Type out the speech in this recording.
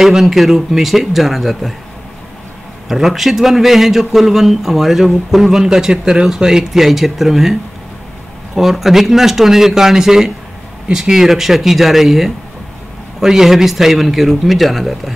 One के रूप में इसे जाना जाता है। रक्षित वन वे हैं जो कुल वन, हमारे जो कुल वन का क्षेत्र है उसका 1/3 क्षेत्र में है और अधिक नष्ट होने के कारण इसे इसकी रक्षा की जा रही है और यह भी स्थायी वन के रूप में जाना जाता है।